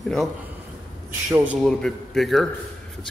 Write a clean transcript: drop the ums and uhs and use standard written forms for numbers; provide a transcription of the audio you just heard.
You know, it shows a little bit bigger if it's